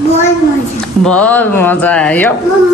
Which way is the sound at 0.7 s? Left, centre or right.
Centre.